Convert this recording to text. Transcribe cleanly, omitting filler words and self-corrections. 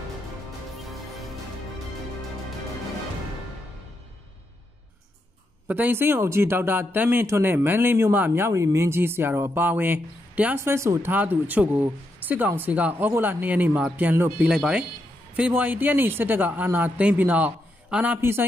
ပသိမ်စိမ်းအုပ်ကြီးဒေါက်တာတမ်းမင်းထွန်းနဲ့မန္တလေးမြို့မှမြဝတီမင်းကြီးဆရာတော်အပါအဝင်တရားစွဲဆိုထားသူအချို့ကိုစစ်ကောင်စီကဩဂုတ်လ2ရက်နေ့မှာပြန်လွှတ်ပေးလိုက်ပါတယ်။ဖေဖော်ဝါရီ1ရက်နေ့စစ်တပ်ကအာဏာသိမ်းပြီးနောက်အာဏာဖီဆန်